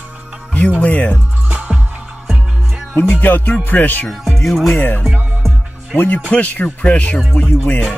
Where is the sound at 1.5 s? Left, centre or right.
Right.